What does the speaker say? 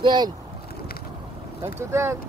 Den. Kancho Den.